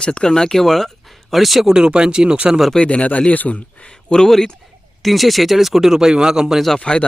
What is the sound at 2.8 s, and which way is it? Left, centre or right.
Speech, left.